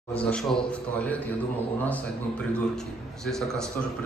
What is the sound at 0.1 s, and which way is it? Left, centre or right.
A man's voice, centre.